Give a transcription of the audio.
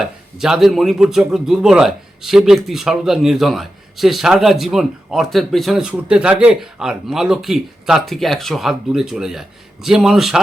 যাদের মণিপুর চক্র দুর্বল হয় সে ব্যক্তি সর্বদা নির্ধন হয়। সে সারাটা জীবন অর্থের পেছনে ছুটতে থাকে আর মা লক্ষ্মী তার থেকে 100 হাত দূরে চলে যায়। যে মানুষ।